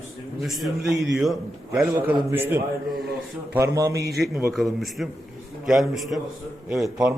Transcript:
Müslüm de gidiyor. Gel bakalım Müslüm. Hayırlı uğurlu olsun. Parmağımı yiyecek mi bakalım Müslüm? Gel Müslüm. Evet, parmağım.